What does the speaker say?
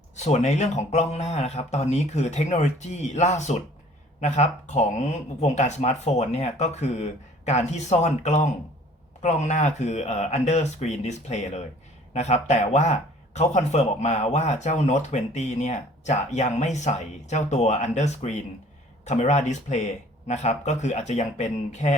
ส่วนในเรื่องของกล้องหน้านะครับ ตอนนี้คือเทคโนโลยีล่าสุดนะครับของวงการสมาร์ทโฟนเนี่ยก็คือการที่ซ่อนกล้อง กล้องหน้าคือunder screen display เลยนะครับ แต่ว่าเขาคอนเฟิร์มออกมาว่าเจ้า Note 20 เนี่ยจะยังไม่ใส่เจ้าตัว under screen camera display นะครับ ก็คืออาจจะยังเป็นแค่